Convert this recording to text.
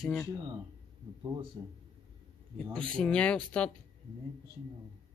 Готова се. Е, посиня е устата. Не е посиняла.